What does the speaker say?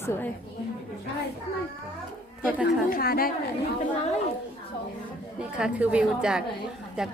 สวย โทษนะคะ ได้ นี่ค่ะคือวิวจาก